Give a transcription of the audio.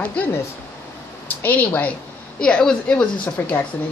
My goodness. Anyway, yeah, it was just a freak accident.